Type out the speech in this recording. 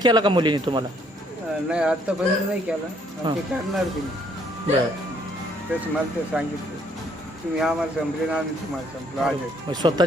केला का मुलीने तुम्हाला? नाही, आत्तापर्यंत नाही केला आणि ते करणार बी नाही. बरं. तसं मला ते सांगितलं, तुम्ही आम्हाला संपले ना आम्ही तुम्हाला संपलो आजच. मग स्वतः.